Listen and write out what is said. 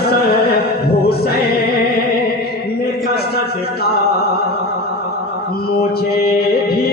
हुसैन का सदका मुझे भी।